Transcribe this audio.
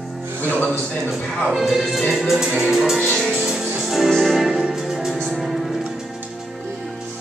We don't understand the power that is in the name of Jesus.